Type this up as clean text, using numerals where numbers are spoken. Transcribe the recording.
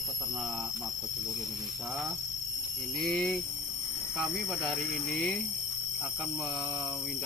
Peternak maggot seluruh Indonesia. Ini kami pada hari ini akan memindahkan.